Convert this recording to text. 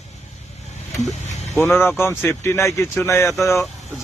কোন রকম সেফটি নাই, কিছু নাই, এত।